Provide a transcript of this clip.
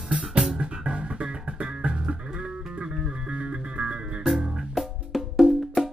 (no speech)